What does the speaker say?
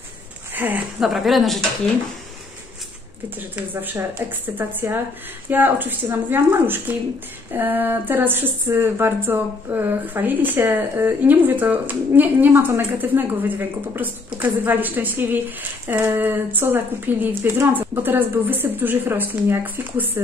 Dobra, biorę nożyczki. Wiecie, że to jest zawsze ekscytacja. Ja oczywiście zamówiłam maluszki. Teraz wszyscy bardzo chwalili się i nie mówię to, nie ma to negatywnego wydźwięku, po prostu pokazywali szczęśliwi, co zakupili w Biedronce, bo teraz był wysyp dużych roślin, jak fikusy.